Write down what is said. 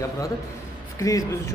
Gapiradi. Fikringiz biz uchun.